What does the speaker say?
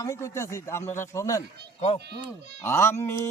আমি কইতেছি, আপনারা শোনেন। আমি।